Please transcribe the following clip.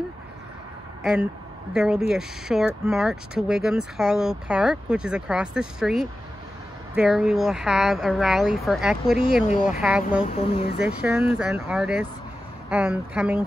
And there will be a short march to Wiggums Hollow Park, which is across the street. There we will have a rally for equity, and we will have local musicians and artists coming.